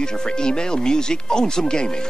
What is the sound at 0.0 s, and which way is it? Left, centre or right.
Speech, centre.